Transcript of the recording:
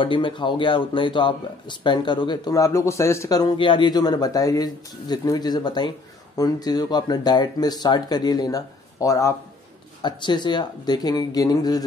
Body में खाओगे यार उतना ही तो आप स्पेंड करोगे। तो मैं आप लोगों को सजेस्ट करूँगा कि यार ये जो मैंने बताया, ये जितनी भी चीज़ें बताई उन चीज़ों को अपने डाइट में स्टार्ट करिए लेना, और आप अच्छे से देखेंगे गेनिंग।